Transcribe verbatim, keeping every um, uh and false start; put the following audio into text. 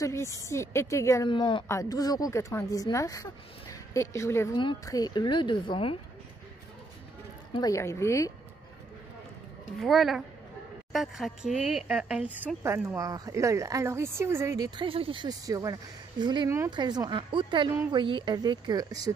Celui-ci est également à douze euros quatre-vingt-dix-neuf. Et je voulais vous montrer le devant. On va y arriver. Voilà. Pas craqué, euh, elles sont pas noires. Lol. Alors ici, vous avez des très jolies chaussures. Voilà. Je vous les montre, elles ont un haut talon, vous voyez, avec euh, ce